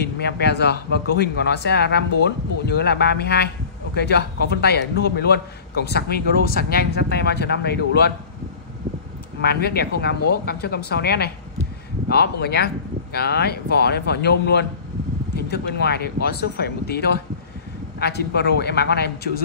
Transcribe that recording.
mAh và cấu hình của nó sẽ là RAM 4, bộ nhớ là 32. Ok chưa? Có vân tay ở nút hộp này luôn. Cổng sạc micro, sạc nhanh, dắt tay 3.5 đầy đủ luôn. Màn huyết đẹp không ám mố, cắm trước cắm sau nét này. Đó mọi người nhá. Đấy, vỏ lên vỏ nhôm luôn. Hình thức bên ngoài thì có sức phẩy một tí thôi. A9 Pro em bán con này 1,5 triệu.